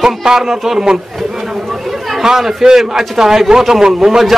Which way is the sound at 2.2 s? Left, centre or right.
Centre.